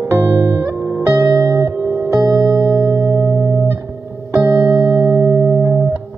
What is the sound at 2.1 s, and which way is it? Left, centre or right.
Music, right.